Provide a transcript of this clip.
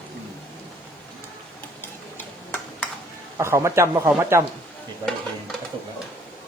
เอาเขามาจำเอาเขามาจำ ปิดไว้อีกทีก็สุกแล้ว